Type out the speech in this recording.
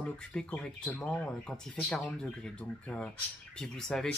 Occuper correctement quand il fait 40 degrés. Donc, puis vous savez.